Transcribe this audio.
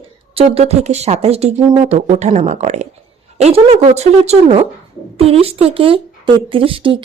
14 থেকে 27 ডিগ্রির মতো ওঠানামা করে। এই জন্য গোসলের জন্য 30 থেকে 33 ডিগ্রি।